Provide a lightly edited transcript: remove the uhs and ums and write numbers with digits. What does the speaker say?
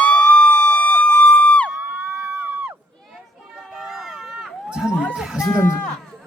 참 이 가수란.